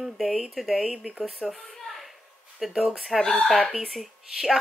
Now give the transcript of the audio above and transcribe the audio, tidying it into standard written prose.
Day today because of the dogs having puppies. She